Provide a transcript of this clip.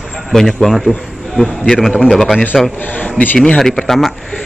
Banyak banget tuh. Tuh, dia teman-teman gak bakal nyesel. Di sini hari pertama.